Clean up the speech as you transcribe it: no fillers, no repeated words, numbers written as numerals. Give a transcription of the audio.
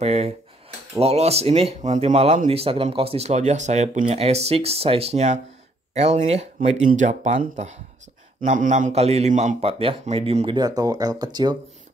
Lolos ini nanti malam di Instagram Kaos di Seloja. Saya punya Asics size-nya L ini ya, made in Japan tah. 66 kali 54 ya, medium gede atau L kecil.